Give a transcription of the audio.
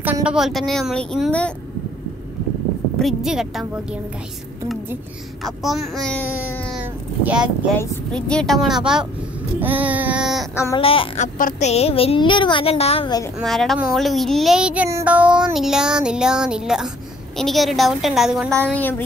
കണ്ട പോലെ തന്നെ നമ്മൾ ഇന്ന് ബ്രിഡ്ജ് കെട്ടാൻ പോകുകയാണ് ഗൈസ്. ബ്രിഡ്ജ് അപ്പം ഗൈസ് ബ്രിഡ്ജ് കെട്ടാൻ പോകണം. അപ്പോൾ നമ്മളെ അപ്പുറത്ത് വലിയൊരു മല ഉണ്ട്. ആ മലയുടെ മുകളിൽ വില്ലേജ് ഉണ്ടോ? നില്ല നില്ല നില്ല, എനിക്കൊരു ഡൗട്ട് ഉണ്ട്. അതുകൊണ്ടാണ് ഞാൻ.